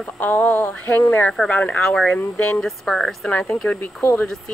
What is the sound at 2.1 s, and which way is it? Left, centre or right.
Speech, left.